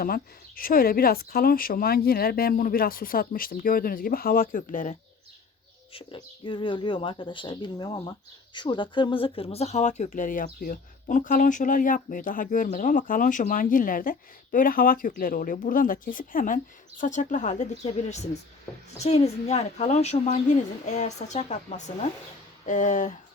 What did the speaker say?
Zaman şöyle biraz kalonşo mangineler, ben bunu biraz susatmıştım. Gördüğünüz gibi hava kökleri. Şöyle görüyorum arkadaşlar, bilmiyorum ama şurada kırmızı kırmızı hava kökleri yapıyor. Bunu kalonşolar yapmıyor. Daha görmedim ama kalonşo manginlerde böyle hava kökleri oluyor. Buradan da kesip hemen saçaklı halde dikebilirsiniz. Çiçeğinizin, yani kalonşo manginizin eğer saçak atmasını